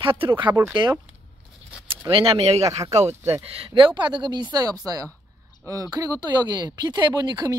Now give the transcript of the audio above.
밭으로 가볼게요. 왜냐면 여기가 가까웠대. 레오파드 금이 있어요, 없어요? 그리고 또 여기 비트에보니 금이.